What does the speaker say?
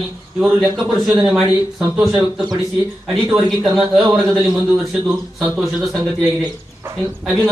ಇವರು ಲೆಕ್ಕ ಪರಿಶೋಧನೆ ಮಾಡಿ ಸಂತೋಷ ವ್ಯಕ್ತಪಡಿಸಿ ಅಡಿಟ್ ವರ್ಗೀಕರಣ ಅ ವರ್ಗದಲ್ಲಿ ಮುಂದುವರಿಸಿದ್ದು ಸಂತೋಷದ ಸಂಗತಿಯಾಗಿದೆ.